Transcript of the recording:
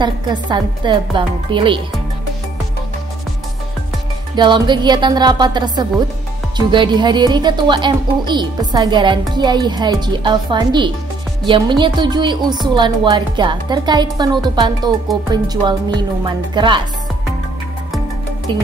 Terkesan tebang pilih. Dalam kegiatan rapat tersebut juga dihadiri Ketua MUI Pesanggaran Kiai Haji Afandi yang menyetujui usulan warga terkait penutupan toko penjual minuman keras. Tim.